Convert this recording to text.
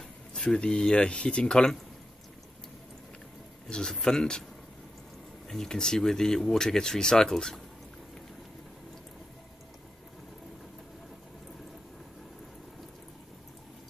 Through the heating column. This is a finned, and you can see where the water gets recycled.